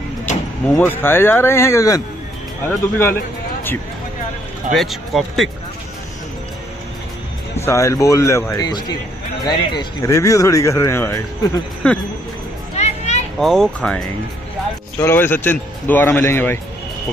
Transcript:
मोमोज खाए जा रहे हैं गगन। अरे तू भी खा ले। Veg Coptic. साहिल बोल ले भाई, very tasty. Review थोड़ी कर रहे हैं भाई। आओ खाएं। चलो भाई सचिन, दोबारा मिलेंगे भाई।